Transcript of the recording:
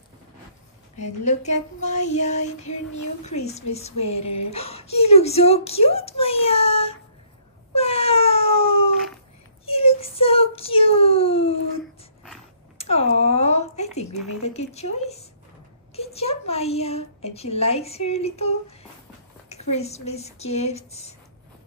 And look at Maya in her new Christmas sweater. You look so cute, Maya. Wow, you look so cute. Oh, I think we made a good choice. Good job, Maya. And she likes her little Christmas gifts.